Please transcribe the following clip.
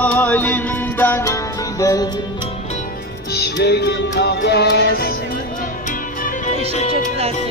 Halimden bile İşveyin ağası. Eşim çok güzel.